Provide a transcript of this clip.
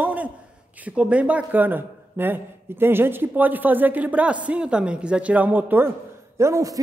Né? Que ficou bem bacana, né? E tem gente que pode fazer aquele bracinho também, quiser tirar o motor. Eu não fiz.